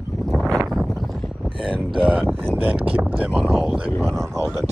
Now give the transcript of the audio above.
And then keep them on hold, everyone on hold.